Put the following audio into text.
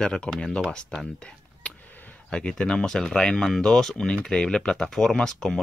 Te recomiendo bastante. Aquí tenemos el Rayman 2, una increíble plataformas como